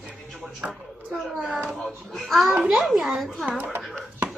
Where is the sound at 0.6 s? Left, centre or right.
Right.